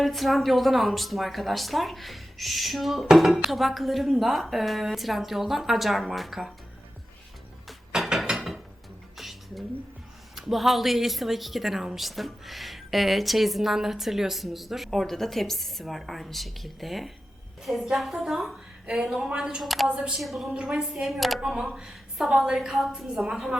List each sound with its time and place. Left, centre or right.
0.0 s a woman's voice: centre
7.7 s a sound: centre
8.1 s mechanisms: centre
9.1 s a sound: centre
10.3 s a woman's voice: centre
18.9 s a woman's voice: centre
19.6 s a woman's voice: centre
20.0 s a woman's voice: centre
20.5 s a woman's voice: centre
21.4 s a woman's voice: centre